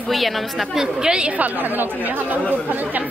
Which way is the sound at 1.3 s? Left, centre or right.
Right.